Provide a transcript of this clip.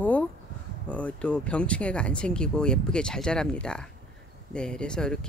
또 병충해가 안 생기고 예쁘게 잘 자랍니다. 네, 그래서 이렇게.